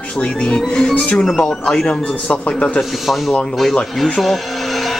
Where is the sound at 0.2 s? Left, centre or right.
Left.